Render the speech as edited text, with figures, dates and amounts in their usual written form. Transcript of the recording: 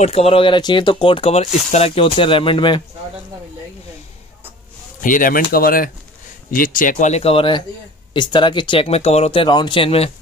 Coat cover वगैरह चाहिए तो कोट कवर इस तरह के होते हैं रेमंड में। ये रेमंड कवर है, ये चेक वाले कवर है, इस तरह के चेक में कवर होते हैं राउंड चेन में।